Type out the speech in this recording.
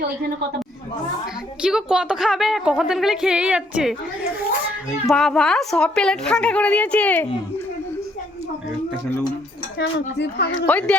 কি গো, কত খাবে? কখন দিন গেলে খেয়েই যাচ্ছে। বাবা, সব প্লেট ফাঁকা করে দিয়েছে। একটা খেলুম। ওই।